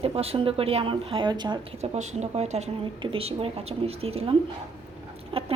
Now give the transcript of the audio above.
পছন্দ করি, আমার ভাইও ঝাল খেতে পছন্দ করে, তার জন্য আমি একটু বেশি করে কাঁচামরিচ দিয়ে দিলাম। আপনারা।